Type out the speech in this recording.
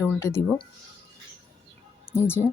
উল্টে দিব। এই যে।